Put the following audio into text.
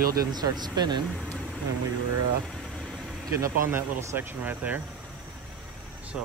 Wheel didn't start spinning, and we were getting up on that little section right there. So.